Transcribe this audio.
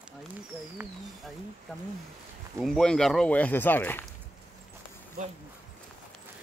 Ahí también. Un buen garrobo ya se sabe. Bueno.